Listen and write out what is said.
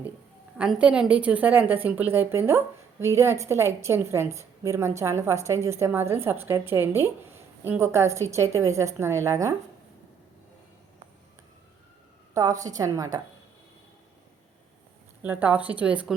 అంతేనండి. చూసారా ఎంత సింపుల్గా అయిపోయిందో. వీడియో నచ్చితే లైక్ చేయండి ఫ్రెండ్స్. మీరు మన channel first time చూస్తే మాత్రం సబ్స్క్రైబ్ చేయండి. ఇంకొక స్టిచ్ అయితే వేసేస్తున్నాను ఇలాగా, టాప్ స్టిచ్ అనమాట. ఇలా టాప్ స్టిచ్ వేసుకుంటే.